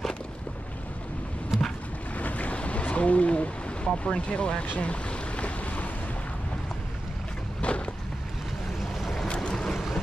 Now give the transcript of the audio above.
Let's go popper and tail action.